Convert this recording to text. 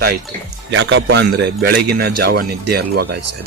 ಆಯಿತು. ಯಾಕಪ್ಪ ಅಂದರೆ ಬೆಳಗಿನ ಜಾವ ನಿದ್ದೆ ಅಲ್ವಾ ಗಾಯ್ಸ್.